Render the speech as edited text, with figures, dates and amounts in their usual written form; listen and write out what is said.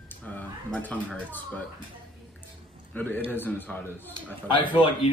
My tongue hurts, but it isn't as hot as I thought. I feel like.